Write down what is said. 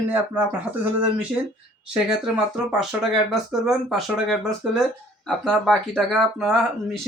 আপনার আপনার হাতে চলে যাবে মেশিন। সেক্ষেত্রে মাত্র 500 টাকা অ্যাডভান্স করবেন। 500 টাকা অ্যাডভান্স করলে আপনার বাকি টাকা আপনারা মেশিন।